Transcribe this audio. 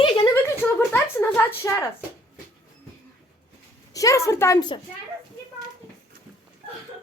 Я не виключила, вертаємося назад ще раз. Ще раз вертаємося. Ще раз знімати.